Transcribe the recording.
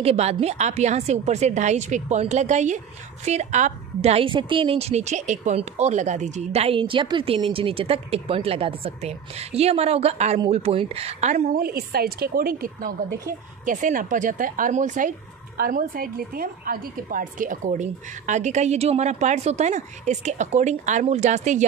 के बाद में आप यहाँ से ऊपर से 2.5 इंच पे एक पॉइंट लगाइए, फिर आप 2.5 से 3 इंच नीचे एक पॉइंट और लगा दीजिए, 2.5 इंच या फिर 3 इंच नीचे तक एक पॉइंट लगा दे सकते हैं। ये हमारा होगा armhole point. Armhole इस साइज के अकॉर्डिंग कितना होगा, देखिए कैसे नापा जाता है। आर्महोल साइड लेते हैं हम आगे के पार्ट्स के अकॉर्डिंग। आगे का ये जो हमारा पार्ट्स होता है ना, इसके अकॉर्डिंग आर्महोल जांचते हैं।